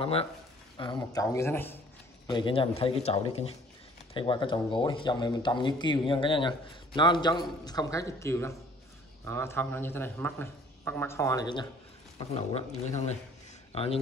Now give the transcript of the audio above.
Lắm á. Một chậu như thế này. Về cả nhà mình thay cái chậu đi cả nhà, thay qua cái chậu gỗ đi. Dòng này mình trồng như kiều nha cả nhà nha, nó giống không khác gì kiều đâu. Đó, thân nó như thế này, mắt này, mắt hoa này cả nhà, mắt nụ đó như thế này. Nhưng.